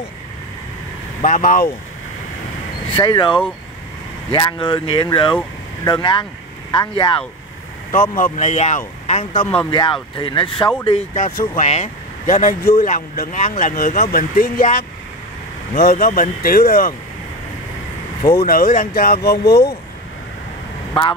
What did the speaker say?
Bà bầu, say rượu và người nghiện rượu đừng ăn. Ăn vào tôm hùm này vào, ăn tôm hùm vào thì nó xấu đi cho sức khỏe, cho nên vui lòng đừng ăn là người có bệnh tuyến giáp, người có bệnh tiểu đường, phụ nữ đang cho con bú, bà.